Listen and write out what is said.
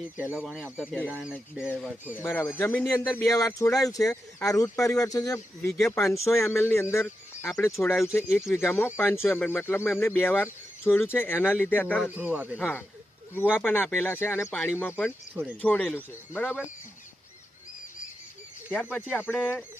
પહેલા પાણી આપતા પહેલા એને બે વાર છોડ્યા. બરાબર, જમીનની અંદર બે વાર છોડાયું છે. આ રૂટ પરિવર્તન છે, વીઘે 500 ml ની અંદર આપણે છોડાયું છે. એક વીઘામાં 500 ml, મતલબ એમને બે વાર છોડ્યું છે. એના લીધે અત્યારે થ્રુ આપેલા. હા, કુવા પણ આપેલા છે અને પાણીમાં પણ છોડેલું. છોડેલું છે, બરાબર. ત્યાર પછી આપણે